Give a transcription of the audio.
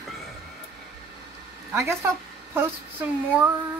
I guess I'll post some more.